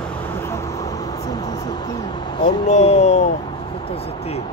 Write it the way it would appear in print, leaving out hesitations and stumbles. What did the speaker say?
سنة 60. الله. 66.